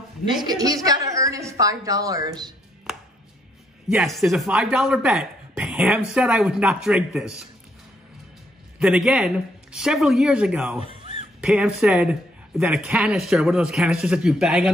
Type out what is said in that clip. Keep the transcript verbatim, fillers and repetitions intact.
He's, he's got to earn his five dollars. Yes, there's a five dollar bet. Pam said I would not drink this. Then again, several years ago, Pam said that a canister, one of those canisters that you bang on